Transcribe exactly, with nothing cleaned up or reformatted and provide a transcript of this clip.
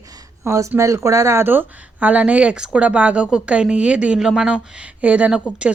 Smell కూడా రాదు. అలానే ఎగ్స్ కూడా బాగా కుక్ అయినాయి. దీనిలో మనం ఏదైనా కుక్.